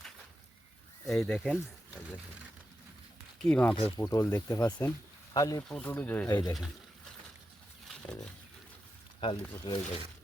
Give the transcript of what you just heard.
এই দেখেন কি মাপের পটল দেখতে পাচ্ছেন, খালি পটলই ধরেছে। এই দেখেন খালি পটল, এই দেখেন।